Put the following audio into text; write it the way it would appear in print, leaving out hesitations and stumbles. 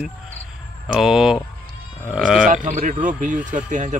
और इसके साथ हम रेड रोप भी यूज करते हैं जब।